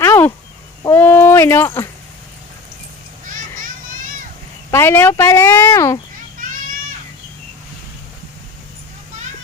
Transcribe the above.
เอ้า โอ้ยเนาะ ไปเร็ว ไปเร็ว